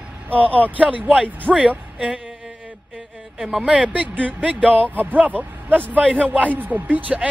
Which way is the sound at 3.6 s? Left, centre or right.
Right.